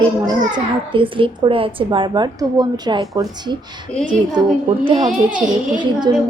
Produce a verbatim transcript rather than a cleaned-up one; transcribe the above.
মনে হচ্ছে হাত থেকে স্লিপ করে যাচ্ছে বারবার, তবুও আমি ট্রাই করছি, যেহেতু করতে হবে ছেলের খুশির জন্য।